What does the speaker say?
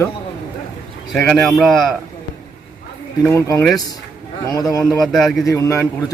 সেখানে আমরা তৃণমূল কংগ্রেস মমতা বন্দ্যোপাধ্যায় আজকে যে উন্নয়ন করেছে।